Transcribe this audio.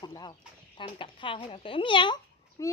ของเราทำกับข้าวให้เราเกิดเหมียว